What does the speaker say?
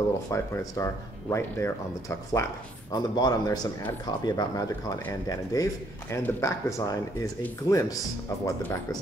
Little five-pointed star right there on the tuck flap. On the bottom, there's some ad copy about MagicCon and Dan and Dave, and the back design is a glimpse of what the back design